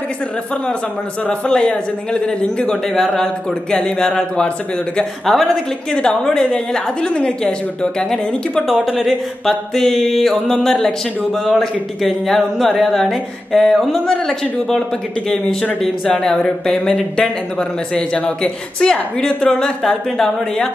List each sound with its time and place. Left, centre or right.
1.5 s speech: left
5.2 s speech: centre
8.7 s speech: centre
9.0 s speech: centre
14.0 s speech: centre
16.3 s speech: centre